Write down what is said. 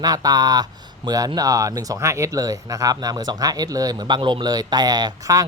หน้าตาเหมือน125S เลยนะครับนะเหมือน 25S เลยเหมือนบังลมเลย แต่ข้าง